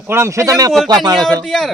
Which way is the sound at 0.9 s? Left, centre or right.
Right.